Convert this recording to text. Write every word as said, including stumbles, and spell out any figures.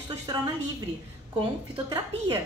Testosterona livre com fitoterapia.